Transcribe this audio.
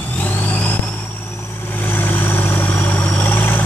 (no speech)